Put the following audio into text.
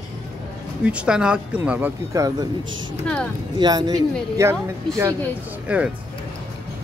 3 tane hakkın var. Bak yukarıda 3. Ha, Yani spin veriyor, bir şey gelecek. Evet.